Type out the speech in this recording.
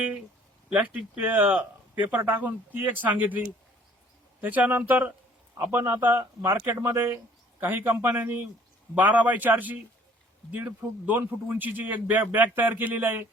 Plastic paper टाकून ती एक सांगितली. त्याच्यानंतर आपण आता मार्केटमध्ये काही कंपन्यांनी 12 बाय 4ची 1.5 फूट 2 फूट उंचीची एक बॅग तयार केलेली आहे.